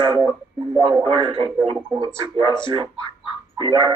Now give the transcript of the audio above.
Sada malo bolje kontrolišemo situaciju. Iako